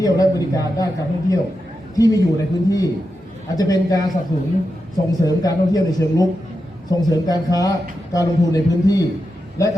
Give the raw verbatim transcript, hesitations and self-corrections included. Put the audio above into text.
ที่ยวและบริการด้านการท่องเที่ยวที่มีอยู่ในพื้นที่ อาจจะเป็นการสนับสนุนส่งเสริมการท่องเที่ยวในเชิงรุก ส่งเสริมการค้าการลงทุนในพื้นที่ และ